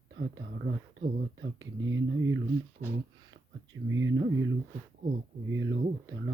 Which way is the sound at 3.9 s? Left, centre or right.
Right.